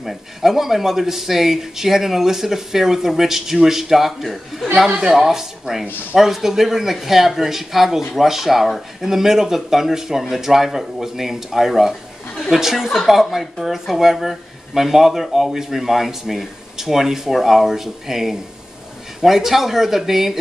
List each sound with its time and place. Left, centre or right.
0.0 s a woman's voice: centre